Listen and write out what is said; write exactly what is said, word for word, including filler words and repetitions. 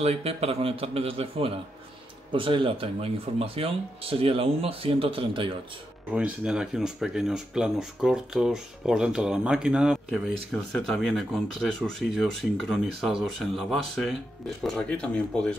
La I P para conectarme desde fuera. Pues ahí la tengo, en información sería la uno ciento treinta y ocho. Os voy a enseñar aquí unos pequeños planos cortos por dentro de la máquina, que veis que el Z viene con tres husillos sincronizados en la base. Después aquí también podéis